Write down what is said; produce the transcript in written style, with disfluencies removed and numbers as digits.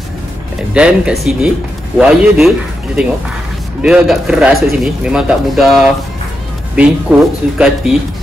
And then kat sini wire dia, kita tengok dia agak keras kat sini, memang tak mudah bengkok suka hati.